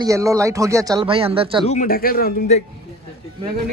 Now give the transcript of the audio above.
Yellow light हो गया, चल भाई अंदर चल। मैं ढकेल रहा हूँ, तुम देख।